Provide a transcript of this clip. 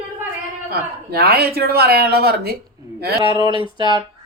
ഞാൻ ചേച്ചിയോട് പറയാനുള്ള പറഞ്ഞ്. Rolling start.